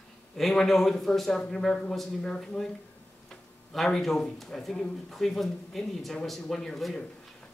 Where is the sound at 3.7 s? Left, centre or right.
Centre.